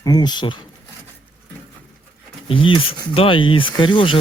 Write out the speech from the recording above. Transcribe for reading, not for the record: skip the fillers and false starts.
Мусор. Да, її скорёжили.